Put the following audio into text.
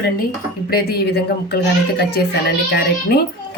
చూడండి, ఇప్పుడైతే ఈ విధంగా ముక్కలుగానైతే కట్ చేశానండి క్యారెట్ని.